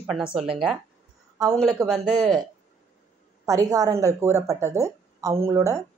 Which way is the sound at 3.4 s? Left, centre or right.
Centre.